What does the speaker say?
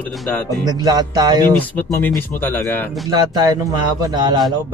Ng dati. Pag naglakad tayo, Mamimiss mo't mamimiss mo talaga. Naglakad tayo ng mahaba, naalala ko.